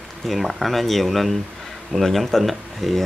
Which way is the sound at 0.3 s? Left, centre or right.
Centre.